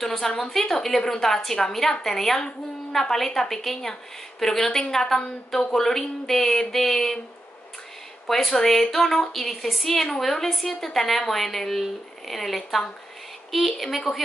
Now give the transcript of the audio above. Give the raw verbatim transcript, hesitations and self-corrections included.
Tono salmoncito. Y le preguntaba a la chica, mira, ¿tenéis alguna paleta pequeña pero que no tenga tanto colorín de, de pues eso, de tono? Y dice, sí, en W siete tenemos en el, en el stand. Y me cogí